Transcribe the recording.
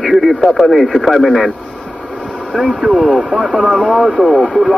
Juliet Papa Nancy 5 9. Thank you. 5 9 also. Good luck.